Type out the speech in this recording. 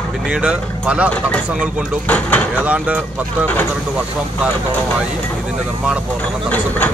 പിന്നീട് പല തടസ്സങ്ങൾ കൊണ്ടും ഏതാണ്ട് 10-12 വർഷം കാലത്തോളമായി ഇതിന്റെ നിർമ്മാണ പ്രവർത്തനം തടസ്സപ്പെട്ടു.